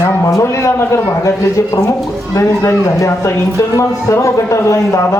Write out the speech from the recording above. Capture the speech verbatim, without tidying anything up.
ह्या मनोलीला नगर भागातले जे प्रमुख ड्रेनेज लाईन झाले, आता इंटरनल सर्व गटर लाईन दादा.